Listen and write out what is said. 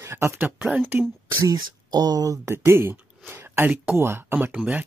After planting trees all the day, alikuwa ama tumbo yake.